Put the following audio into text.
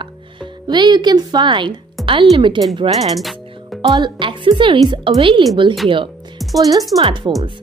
where you can find unlimited brands, all accessories available here for your smartphones.